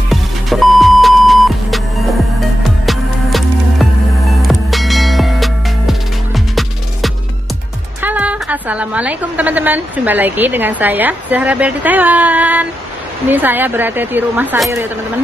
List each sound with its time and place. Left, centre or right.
0.1 s music: centre
8.0 s a woman's voice: centre